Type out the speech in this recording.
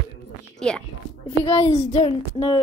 Yeah. If you guys don't know.